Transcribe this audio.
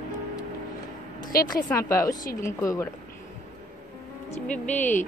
Très très sympa aussi, donc voilà. Petit bébé.